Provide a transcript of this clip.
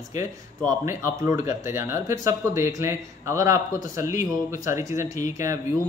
के, तो आपने अपलोड करते जाना है और फिर सबको देख लें। अगर आपको तसल्ली हो कि सारी चीज़ें ठीक हैं, व्यू।